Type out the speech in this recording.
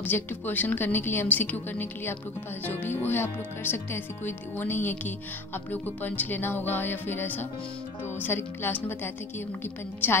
Objective question करने के लिए, MCQ करने के लिए आप लोग के पास जो भी वो है आप लोग कर सकते हैं। ऐसी कोई वो नहीं है कि आप लोग को पंच लेना होगा या फिर ऐसा। तो सर की क्लास में बताया था कि उनकी पंचायत।